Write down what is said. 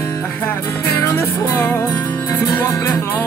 I haven't been on this world too awfully long.